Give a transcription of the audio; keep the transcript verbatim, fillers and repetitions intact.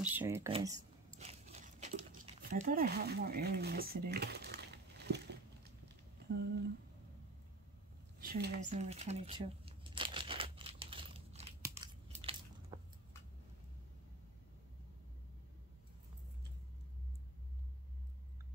Show you guys. I thought I had more earring yesterday. Uh, show you guys number twenty-two.